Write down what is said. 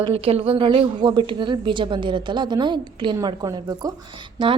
ಅದರಲ್ಲಿ ಕೆಲವೊಂದರಲ್ಲಿ ಹೂವು ಬಿಟ್ಟಿದ್ರಲ್ಲಿ ಬೀಜ ಬಂದಿರುತ್ತಲ್ಲ, ಅದನ್ನು ಕ್ಲೀನ್ ಮಾಡ್ಕೊಂಡಿರಬೇಕು. ನಾನು.